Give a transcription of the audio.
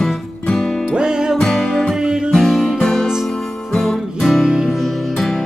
Where will it lead us from here?